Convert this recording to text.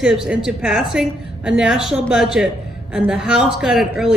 Into passing a national budget, and the House got an early.